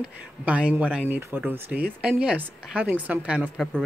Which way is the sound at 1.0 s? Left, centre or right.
Right.